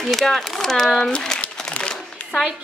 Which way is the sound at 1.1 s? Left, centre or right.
Centre.